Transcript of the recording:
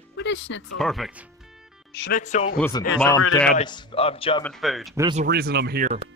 What is schnitzel? Perfect. Schnitzel is a really nice German food. Listen, Mom, Dad, There's a reason I'm here.